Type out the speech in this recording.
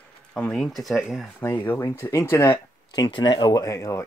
On the internet, yeah. There you go. Internet. Internet or whatever.